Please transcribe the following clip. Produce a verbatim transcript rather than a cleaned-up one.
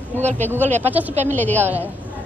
Google पे, Google पे पचास रुपया में ले देगा।